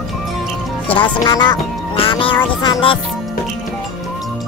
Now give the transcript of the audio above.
広島のラーメンおじさんです。